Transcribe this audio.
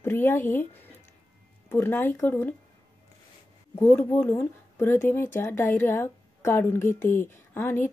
प्रिया ही पूर्णाईकडून गोड बोलून प्रतिमेच्या डायऱ्या काढून घेते आणि.